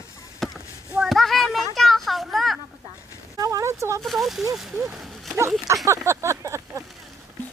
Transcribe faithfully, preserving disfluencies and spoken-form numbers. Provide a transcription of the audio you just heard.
我的还没炸好呢。那往来坐不中去。